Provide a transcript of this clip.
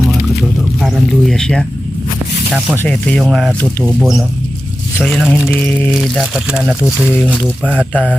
Mga katoto, parang luya siya. Tapos ito yung tutubo, no. So yun ang hindi dapat na natutuyo yung lupa at